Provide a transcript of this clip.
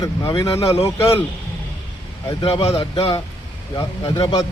నవీన్ అన్న లోకల్, హైదరాబాద్ అడ్డా, హైదరాబాద్.